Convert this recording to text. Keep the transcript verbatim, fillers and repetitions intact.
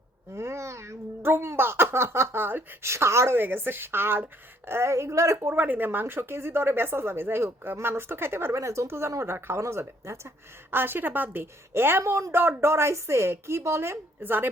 ডুম্বা ষাঁড় হয়ে গেছে, ষাঁড়। এগুলারে কোরবানি নে মাংস কেজি দরে বেচা যাবে। যাই হোক, মানুষ তো খাইতে পারবে না, জন্তু জানোয়ার খাওয়ানো যাবে। আচ্ছা, সেটা বাদ দিই। এমন ডর ডরাইছে, কি বলে যারে।